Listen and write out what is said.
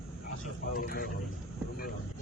আসো।